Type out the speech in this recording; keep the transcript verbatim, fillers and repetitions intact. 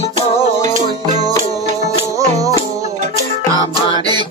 কইও আমারে।